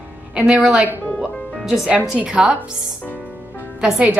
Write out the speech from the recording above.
And they were like, just empty cups that say